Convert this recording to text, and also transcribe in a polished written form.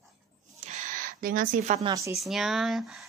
Dengan sifat narsisnya.